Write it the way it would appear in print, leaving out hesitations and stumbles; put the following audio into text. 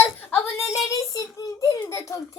Aboneleri sizin de çok.